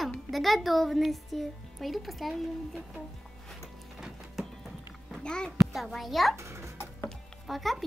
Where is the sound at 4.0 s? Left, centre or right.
Centre.